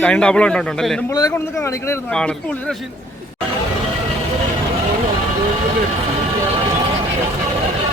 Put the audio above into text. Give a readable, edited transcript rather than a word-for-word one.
അതിന് ഡബിൾ ഉണ്ടല്ലേ? പെണ്ണുമ്പിള്ളേരെ കൊണ്ടൊന്ന് കാണിക്കണായിരുന്നു. അടിപൊളി രക്ഷയില്ല.